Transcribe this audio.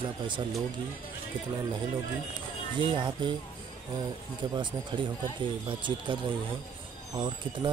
पैसा लोगी, कितना नहीं लोगी। ये यहाँ पे इनके पास में खड़ी होकर के बातचीत कर रही हैं और कितना।